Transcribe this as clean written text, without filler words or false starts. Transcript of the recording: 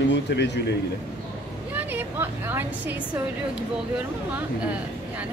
Bu teveccühle ilgili. Yani hep aynı şeyi söylüyor gibi oluyorum ama yani.